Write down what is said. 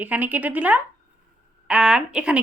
এখানে কেটে দিলাম আর এখানে।